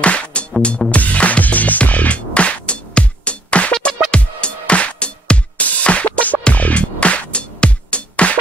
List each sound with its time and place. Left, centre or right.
0.0 s music: left
0.9 s music: left